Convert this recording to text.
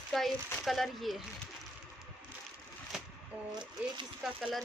इसका एक कलर ये है और एक इसका कलर।